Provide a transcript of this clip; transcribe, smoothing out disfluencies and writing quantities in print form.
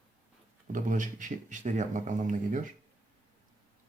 Bu da bulaşık işleri yapmak anlamına geliyor.